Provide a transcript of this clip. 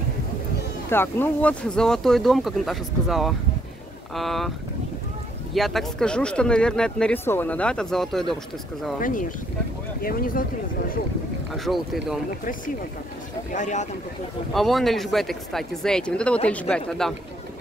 Так, ну вот, золотой дом, как Наташа сказала. Я так скажу, что, наверное, это нарисовано, да, этот золотой дом, что ты сказала? Конечно. Я его не золотым назвала, желтым. А желтый дом. Но красиво как, посмотри. А рядом какой дом. А вон Эльжбета, кстати, за этим. Вот это вот Эльжбета, да.